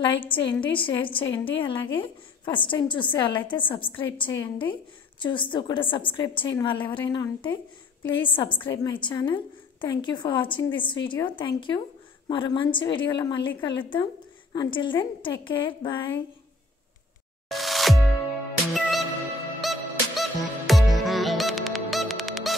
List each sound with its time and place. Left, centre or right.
0.0 s a woman's voice: left
17.5 s music: centre